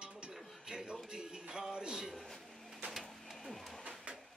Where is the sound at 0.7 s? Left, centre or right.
Right.